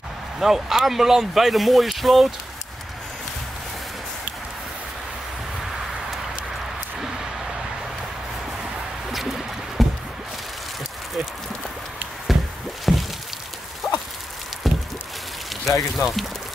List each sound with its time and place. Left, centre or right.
0.4 s speech: centre
9.1 s music: centre
12.3 s a sound: centre
15.6 s speech: centre